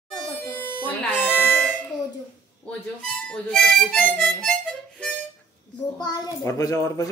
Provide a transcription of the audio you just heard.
कौन लाया था? ओजो। ओजो, ओजो से पूछ लेंगे। भोपाल है। और बजाओ, और बजाओ।